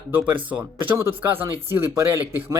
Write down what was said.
До персон. Причому тут вказаний цілий перелік тих.